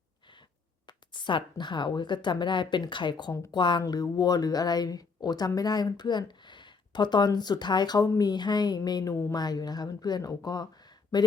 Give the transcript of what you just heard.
สัตว์นะคะโอ้ยก็จำไม่ได้เป็นไข่ของกวางหรือวัวหรืออะไร โอจำไม่ได้เพื่อนๆ พอตอนสุดท้ายเขามีให้เมนูมาอยู่นะคะเพื่อนๆโอก็ไม่ได้